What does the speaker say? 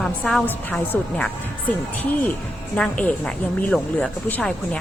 ความเศร้าสุดท้ายสุดเนี่ยสิ่งที่นางเอกเนี่ยยังมีหลงเหลือกับผู้ชายคนนี้